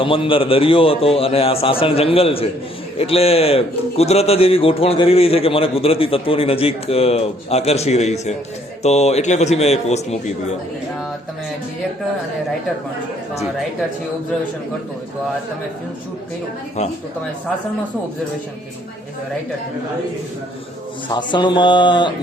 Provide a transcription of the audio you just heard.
સમંદર દરિયો હતો અને આ સાસણ જંગલ છે. એટલે કુદરત જ એવી ગોઠવણ કરી રહી છે કે મને કુદરતી તત્વોની નજીક આકર્ષી રહી છે, તો એટલે પછી મેં એ પોસ્ટ મૂકી હતી. તમે ડિરેક્ટર અને રાઇટર પણ છો. રાઇટર છે, ઓબ્ઝર્વેશન કરતો હોય, તો આ તમે ફિલ્મ શૂટ કર્યું તો તમે સાસણમાં શું ઓબ્ઝર્વેશન કર્યું as a writer? સાસણમાં.